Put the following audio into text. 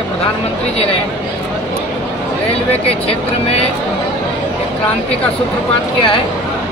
प्रधानमंत्री जी ने रेलवे के क्षेत्र में एक क्रांति का सूत्रपात किया है।